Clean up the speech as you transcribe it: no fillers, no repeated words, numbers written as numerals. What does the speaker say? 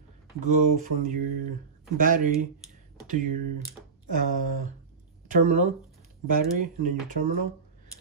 Go from your battery to your terminal, battery, and then your terminal.